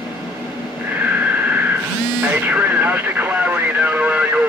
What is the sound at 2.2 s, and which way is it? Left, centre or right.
Radio, centre.